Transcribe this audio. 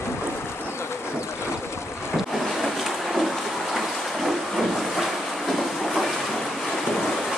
(no speech)